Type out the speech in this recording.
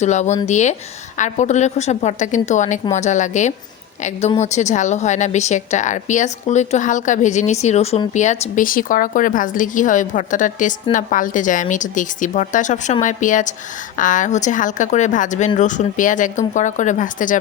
লবণ দিয়ে। আর পটলের খোসা ভর্তা কিন্তু অনেক মজা লাগে, একদম হচ্ছে ঝালও হয় না বেশি একটা। আর পেঁয়াজগুলো একটু হালকা ভেজে নিছি, রসুন পেঁয়াজ বেশি কড়া করে ভাজলে কি হয় ভর্তাটার টেস্ট না পাল্টে যায়, আমি এটা দেখছি। ভর্তা সবসময় পেঁয়াজ আর হচ্ছে হালকা করে ভাজবেন, রসুন পেঁয়াজ একদম কড়া করে ভাজতে যাবেন।